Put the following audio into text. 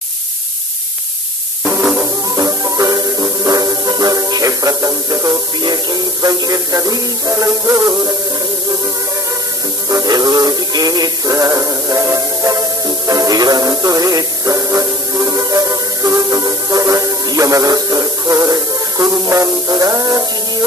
C'è fra tante coppie chi va in cerca di splendore dell'etichetta di gran toeletta. Io mi vesto il cuore con un manto da signore.